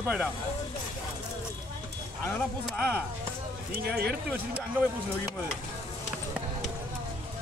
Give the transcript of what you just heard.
போயிடும். அதெல்லாம் பூசலாம். நீங்கள் எடுத்து வச்சுட்டு அங்கே போய் பூசணும் வைக்கும் போது.